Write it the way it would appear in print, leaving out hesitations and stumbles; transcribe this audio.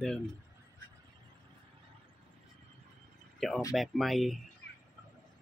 เดิม จะออกแบบใหม่